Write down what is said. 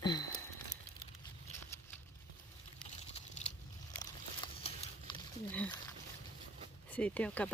Xin chào các.